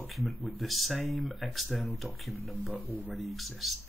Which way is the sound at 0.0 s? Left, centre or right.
Centre.